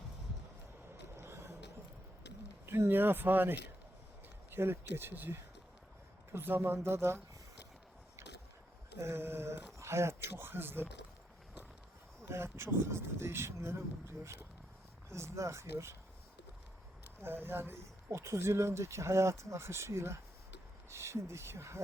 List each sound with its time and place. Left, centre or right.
1.2 s a sound: right
2.6 s speech: right
9.0 s a sound: right
9.7 s speech: right
12.2 s speech: right
15.1 s speech: right
17.2 s speech: right